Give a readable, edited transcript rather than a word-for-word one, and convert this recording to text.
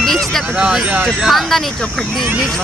Leach ते कटगी, जब खांदा नहीं चो खड्डी, लीच।